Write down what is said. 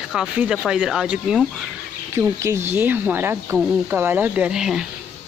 काफ़ी दफ़ा इधर आ चुकी हूँ क्योंकि ये हमारा गाँव का वाला घर है।